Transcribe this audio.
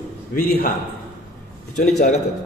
Biri hard. Icyo ni icya gatatu.